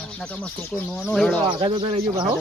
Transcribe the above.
નકર છોકરો નોનો હે. આગળ જતા રહેજો ભાવ.